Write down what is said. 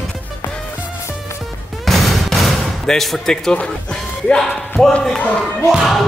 Deze voor TikTok. Ja, mooi TikTok. Wow.